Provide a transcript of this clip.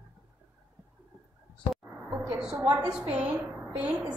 So what is pain? Pain is